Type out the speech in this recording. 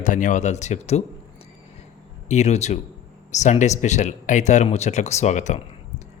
ధన్యవాదాలు చెప్తూ ఈరోజు సండే స్పెషల్ ఐతారు ముచ్చట్లకు స్వాగతం.